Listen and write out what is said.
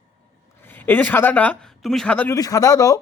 এই যে সাদাটা, তুমি সাদা যদি সাদা দাও।